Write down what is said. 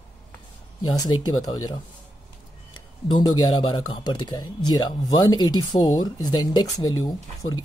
यहाँ से देख के बताओ जरा, ढूंढो 11 12 कहाँ पर दिख रहा है। ये रहा 184 is the index value for.